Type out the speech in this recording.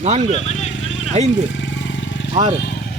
4, 5, 6.